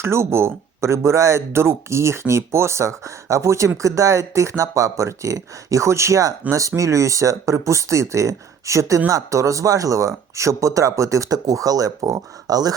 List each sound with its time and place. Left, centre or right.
0.0 s speech: right